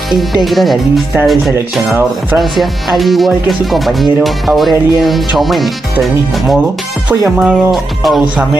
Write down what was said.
Integra la lista del seleccionador de Francia, al igual que su compañero Aurélien Tchouaméni. Del mismo modo, fue llamado Oussama.